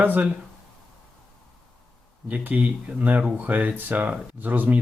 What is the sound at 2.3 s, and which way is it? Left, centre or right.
Speech, right.